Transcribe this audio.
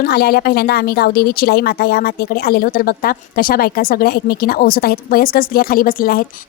आल्या आल्या पहिल्यांदा आम्ही गावदेवी चिलाई माता या मातेकडे आलेलो. तर बघता कशा बायका सगळ्या एकमेकींना ओसत आहेत. वयस्कर स्त्रिया खाली बसलेल्या आहेत.